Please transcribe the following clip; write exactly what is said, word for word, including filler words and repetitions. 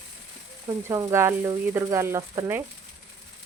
కొంచెం గాళ్ళు, ఈదురుగాళ్ళు వస్తున్నాయి.